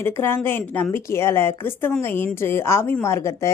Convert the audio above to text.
இருக்கிறாங்க என்ற நம்பிக்கையால கிறிஸ்தவங்க இன்று ஆவி மார்க்கத்தை